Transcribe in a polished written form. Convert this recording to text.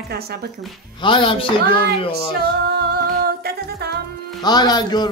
Arkadaşlar bakın. Hala bir şey görmüyorlar. Hala.